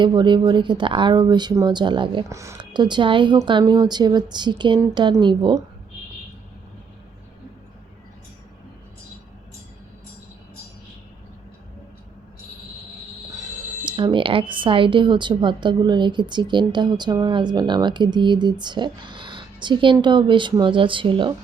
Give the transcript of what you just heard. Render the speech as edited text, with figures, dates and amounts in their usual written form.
ভরে ভরে খেতে আরও বেশি মজা লাগে। তো যাই হোক, আমি হচ্ছে এবার চিকেনটা নিব। আমি এক সাইডে হচ্ছে ভর্তাগুলো রেখে চিকেনটা হচ্ছে আমার হাজব্যান্ড আমাকে দিয়ে দিচ্ছে। চিকেনটাও বেশ মজা ছিল।